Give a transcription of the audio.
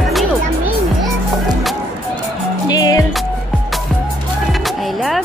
Syrup. Dear. I love.